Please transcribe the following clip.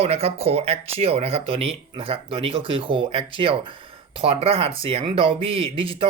นะครับ coaxial นะครับตัวนี้นะครับตัวนี้ก็คือ coaxial ถอดรหัสเสียง Dolby Digital.